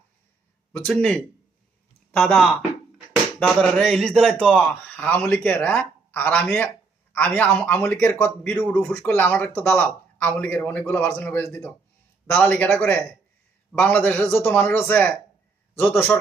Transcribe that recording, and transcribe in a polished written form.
বুঝছেন নি? দাদারা রে ইলিশ দিলাই তো আমলিকের, হ্যাঁ। আর আমি আমি আমলিকের কত বিরু উডু ফুস করলে আমার তো দালাল, আমলিকের অনেকগুলো পার্সোনাল ভয়েস দিত। দালালি কেটা করে? বাংলাদেশের যত মানুষ আছে, যত সরকার।